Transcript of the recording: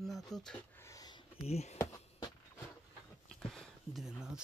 Тут и 12.